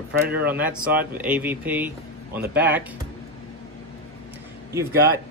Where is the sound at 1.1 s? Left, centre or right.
Centre.